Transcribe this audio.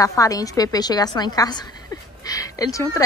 A farinha de PP chegasse lá em casa, ele tinha um treco.